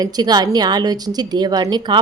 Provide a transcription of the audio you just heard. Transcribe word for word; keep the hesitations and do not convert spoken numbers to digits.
మంచిగా అన్ని ఆలోచించి దేవాన్ని.